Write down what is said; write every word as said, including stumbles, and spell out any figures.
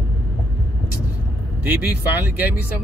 D B finally gave me some.